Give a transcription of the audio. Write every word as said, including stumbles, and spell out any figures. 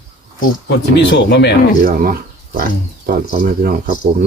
ผู้คนสิมีโชคเนาะแม่เนาะ พี่น้องเนาะฝากตอนพ่อแม่พี่น้องครับผม